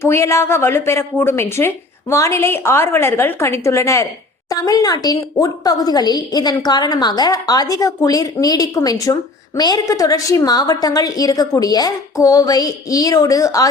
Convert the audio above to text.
புயலாக வலுப்பெறக்கூடும் என்று வானிலை ஆர்வலர்கள் கணித்துள்ளனர். தமிழ்நாட்டின் உட்பகுதிகளில் இதன் காரணமாக அதிக குளிர் நீடிக்கும் என்றும் மேற்கு தொடர்ச்சி மாவட்டங்கள் இருக்கக்கூடிய கோவை, ஈரோடு.